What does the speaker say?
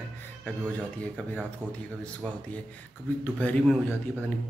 कभी हो जाती है, कभी रात को होती है, कभी सुबह होती है, कभी दोपहरी में हो जाती है, पता नहीं।